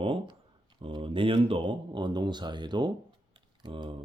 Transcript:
내년도 농사에도.